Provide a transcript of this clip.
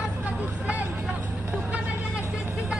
Nostro dissenso su come viene gestita.